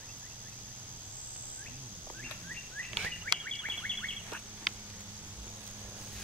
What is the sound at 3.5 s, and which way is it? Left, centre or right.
Music, left.